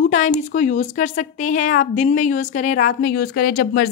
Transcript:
Time इसको use कर सकते हैं, आप दिन में यूज़ करें, रात में यूज़ करें, जब मर्जी।